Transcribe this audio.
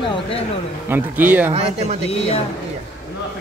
¿O qué es, Lolo? Mantequilla. Ah, este mantequilla.